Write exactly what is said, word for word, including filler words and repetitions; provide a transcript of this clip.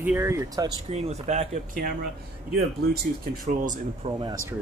Here, your touchscreen with a backup camera. You do have Bluetooth controls in the ProMaster.